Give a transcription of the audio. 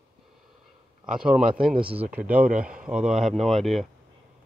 I told him I think this is a Kadota, although I have no idea.